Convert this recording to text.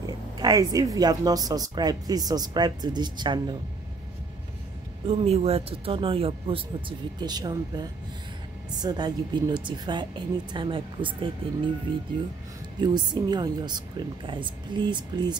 Guys, if you have not subscribed, please subscribe to this channel. Do me well to turn on your post notification bell so that you'll be notified anytime I posted a new video. You will see me on your screen, guys. Please, please,